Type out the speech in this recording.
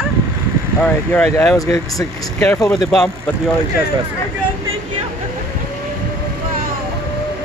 All right, you're right. I was getting careful with the bump, but you already trespassing. I'm good, thank you. Wow.